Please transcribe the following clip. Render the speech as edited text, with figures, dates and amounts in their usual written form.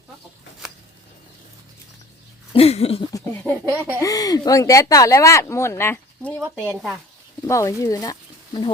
เบิ่งแต่ตอดเลยว่าหมุนนะ มีว่าเตนค่ะ บอกไว้ชื่อนะมัน